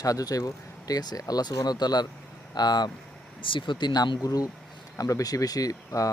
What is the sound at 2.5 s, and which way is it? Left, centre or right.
Speech, left.